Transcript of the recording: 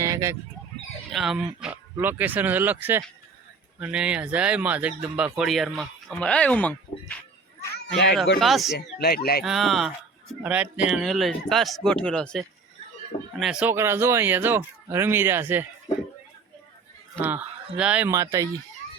કંઈક આમ લોકેશન અલગ છે. અને અહીંયા જય માં જગદંબા ખોડિયારમાં. અમારે આ ઉમંગ અહીંયા તો કાસ. Light light. હા, રાતની એટલે કાસ ગોઠવેલો છે. અને છોકરા જો અહીંયા જો રમી રહ્યા છે. હા, જય માતાજી.